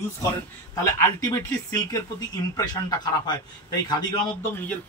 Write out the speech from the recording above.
Use করেন, তাহলে ultimately সিল্কের প্রতি ইমপ্রেশনটা খারাপ হয়। তাই খাদি গ্রামোদ্যোগ নিজের